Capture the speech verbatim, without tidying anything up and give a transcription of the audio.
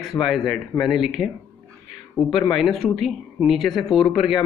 X Y Z मैंने लिखे, ऊपर माइनस टू थी, नीचे से फोर ऊपर गया।